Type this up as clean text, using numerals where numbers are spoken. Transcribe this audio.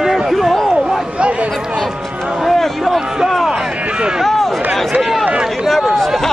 To the hole. Nick, don't stop. You never stop.